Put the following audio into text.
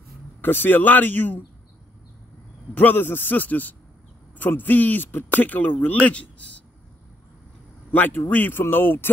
Because see, a lot of you brothers and sisters from these particular religions like to read from the Old